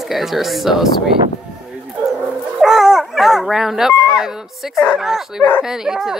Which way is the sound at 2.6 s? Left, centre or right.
Centre.